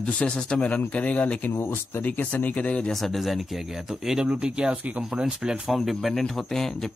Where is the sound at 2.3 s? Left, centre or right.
Left.